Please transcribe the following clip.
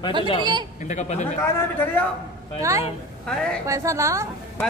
बंद करिए। इंतका पैदल। कहाँ ना बिठा जाओ। पैसा लाओ।